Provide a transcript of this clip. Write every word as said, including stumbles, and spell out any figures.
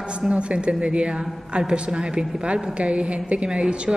No se entendería al personaje principal, porque hay gente que me ha dicho.